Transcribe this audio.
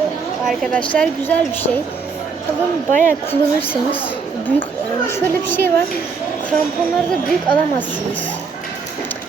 Arkadaşlar, güzel bir şey. Alın, bayağı kullanırsınız. Büyük, yani şöyle bir şey var. Kramponlarda büyük alamazsınız.